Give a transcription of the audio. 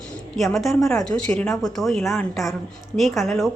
యమధర్మరాజు చిరునవ్వుతో ఇలా అంటారు. నీ కలలో.